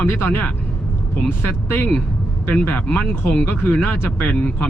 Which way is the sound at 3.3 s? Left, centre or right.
Left.